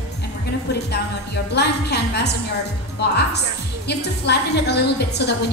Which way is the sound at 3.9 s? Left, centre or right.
Left.